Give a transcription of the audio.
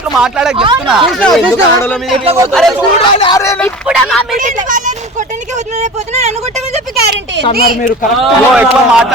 మాట్లాడక చెప్తున్నా. అరే చూడాలి, అరే. ఇప్పుడే మా మీద వాళ్ళని కొట్టడానికి వదిలిన పోతున్నా, నన్ను కొట్టమని చెప్పి గ్యారంటీ. అన్నారు మీరు కరెక్ట్. ఓ, ఎక్కువ.